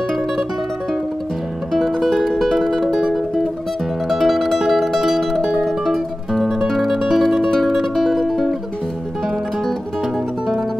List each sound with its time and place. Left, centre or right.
1.9 s music: centre
2.9 s music: centre
4.1 s music: centre
6.3 s guitar: centre
6.7 s music: centre